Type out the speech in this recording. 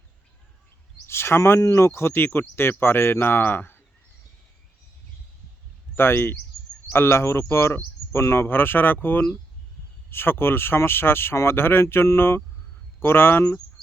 সামান্য ক্ষতি করতে পারে না। তাই আল্লাহর উপর পূর্ণ ভরসা রাখুন। সকল সমস্যার সমাধানের জন্য কোরআন।